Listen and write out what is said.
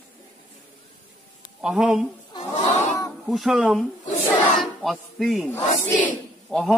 অহম কুশলম অস্তি। অহম।